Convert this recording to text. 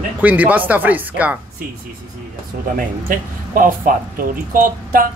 Quindi pasta fresca? Sì, assolutamente. Qua ho fatto ricotta.